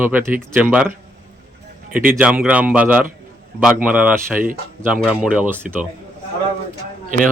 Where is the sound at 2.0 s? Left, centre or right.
Centre.